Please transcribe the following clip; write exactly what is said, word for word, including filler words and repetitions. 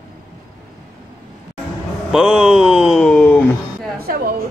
Boom! Yeah. So old.